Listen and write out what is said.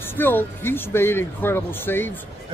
Still, he's made incredible saves.